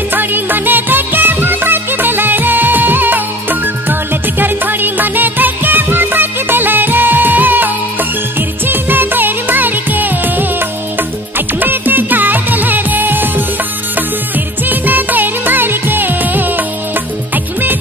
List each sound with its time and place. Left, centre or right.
0.1 s music: right